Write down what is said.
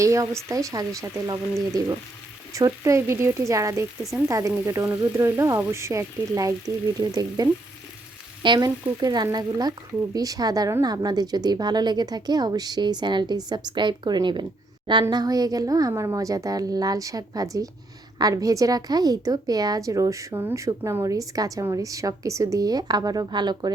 এই অবস্থায় শাকের সাথে লবণ দিয়ে দিব। ছোট্ট এই ভিডিওটি যারা দেখতেছেন তাদের নিকট অনুরোধ রইল, অবশ্যই একটি লাইক দিয়ে ভিডিও দেখবেন। এমএন কুকের রান্নাগুলো খুবই সাধারণ, আপনাদের যদি ভালো লেগে থাকে অবশ্যই চ্যানেলটি সাবস্ক্রাইব করে নেবেন। রান্না হয়ে গেল আমার মজাদার লাল শাক ভাজি। আর ভেজে রাখা এই তো পেঁয়াজ, রসুন, শুকনো মরিচ, কাঁচামরিচ সব কিছু দিয়ে আবারও ভালো করে।